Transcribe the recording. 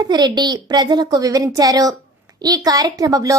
రెడ్డి ప్రజలకు వివరించారు. ఈ కార్యక్రమంలో